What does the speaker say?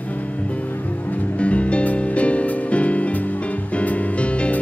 (no speech)